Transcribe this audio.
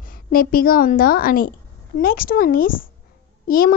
నొప్పిగా ఉందా అని. Next one is.